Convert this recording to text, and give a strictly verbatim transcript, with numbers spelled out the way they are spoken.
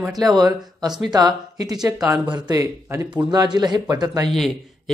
म्हटल्यावर अस्मिता ही तिचे कान भरते आणि पूर्णाजीला हे पटत नाहीये.